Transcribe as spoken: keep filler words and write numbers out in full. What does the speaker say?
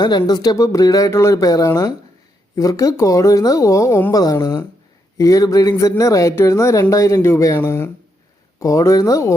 രണ്ട് സ്റ്റെപ്പ് ബ്രീഡായിട്ടുള്ള ഒരു പെയറാണ്. ഇവർക്ക് കോഡ് വരുന്നത് ഒ ഒമ്പതാണ്. ഈ ഒരു ബ്രീഡിംഗ് സെറ്റിന് റേറ്റ് വരുന്നത് രണ്ടായിരം രൂപയാണ്. കോഡ് വരുന്നത്.